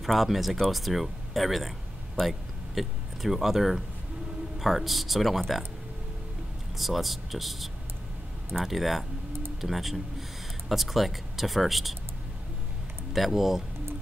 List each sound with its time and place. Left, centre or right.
0.0 s speech: centre
6.8 s speech: centre
13.1 s speech: centre